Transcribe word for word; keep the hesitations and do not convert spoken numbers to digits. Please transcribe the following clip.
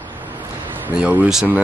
Men jag gjorde sen.